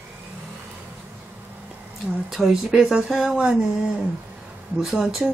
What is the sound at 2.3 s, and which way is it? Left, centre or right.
Speech, centre.